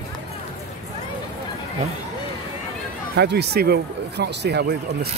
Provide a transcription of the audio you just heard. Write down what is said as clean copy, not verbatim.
Huh? How do we see? Well, I can't see how we're on this.